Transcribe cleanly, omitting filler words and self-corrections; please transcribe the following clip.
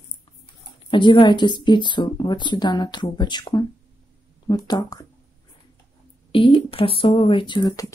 Одеваете спицу вот сюда на трубочку, вот так, и просовываете вот таким.